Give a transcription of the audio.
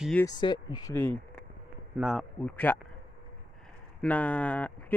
Pue sɛ nhwiren, na otwa. Na.